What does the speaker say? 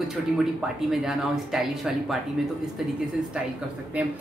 छोटी मोटी पार्टी में जाना हो, स्टाइलिश वाली पार्टी में, तो इस तरीके से स्टाइल कर सकते हैं।